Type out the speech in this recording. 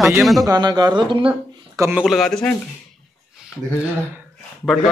भैया मैं तो गाना गा रहा था, तुमने कब मेरे को लगा दे सेंट। देखो जरा। बट।